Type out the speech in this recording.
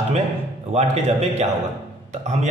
में वाट के जगह पे क्या होगा। तो हम।